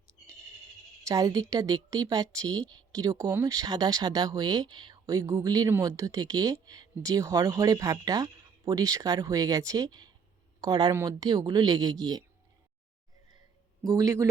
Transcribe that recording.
চারিদিকটা দেখতেই পাচ্ছি কীরকম সাদা সাদা হয়ে ওই গুগলির মধ্য থেকে যে হড়হড়ে ভাবটা পরিষ্কার হয়ে গেছে কড়ার মধ্যে ওগুলো লেগে গিয়ে। গুগলিগুলো।